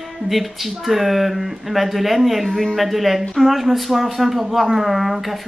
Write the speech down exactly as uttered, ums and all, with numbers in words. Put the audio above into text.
Des petites euh, madeleines et elle veut une madeleine. Moi je m'assois enfin pour boire mon, mon café.